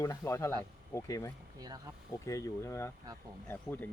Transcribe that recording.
นะร้อยเท่าไหร่โอเคไหม โอเคแล้วครับ โอเคอยู่ใช่ไหมครับ ครับผม แอบพูดอย่าง